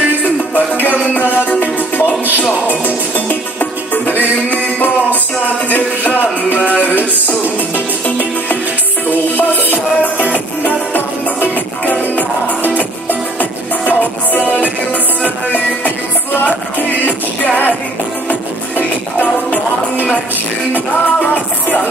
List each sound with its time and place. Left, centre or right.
0.2 s music: left
3.9 s music: left
6.5 s a sound: left
9.7 s music: left
14.3 s music: left
20.7 s music: left